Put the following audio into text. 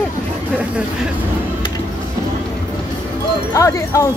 Oh,